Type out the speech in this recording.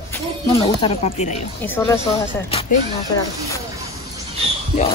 No me gusta repartir a yo. ¿Y solo eso vas a hacer? Sí. No hacer algo. Yo.